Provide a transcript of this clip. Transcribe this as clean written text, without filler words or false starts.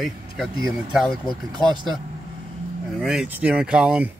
It's got the metallic looking cluster. All right, steering column.